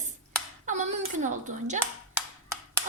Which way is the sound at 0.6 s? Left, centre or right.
Right.